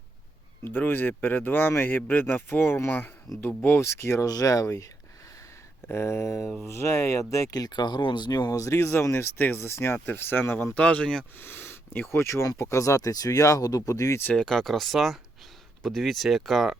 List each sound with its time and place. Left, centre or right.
0.6 s speech: left
3.3 s speech: centre
3.8 s speech: left
5.9 s speech: left
10.8 s speech: left
11.3 s speech: left
14.3 s speech: centre